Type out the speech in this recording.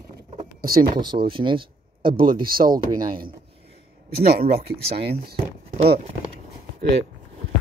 A simple solution is a bloody soldering iron. It's not rocket science. Look at it.